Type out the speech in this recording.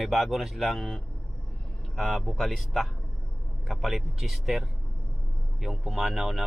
May bago na silang bukalista kapalit ni Chester, yung pumanaw na.